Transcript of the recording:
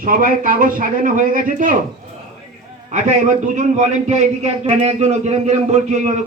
সবাই কাগজ সাজানো হয়ে গেছে তো? আচ্ছা, এবার দুজন ভলেন্টিয়ার এদিকে একজন, একজন, যেরম যেরম বলছি ওইভাবে।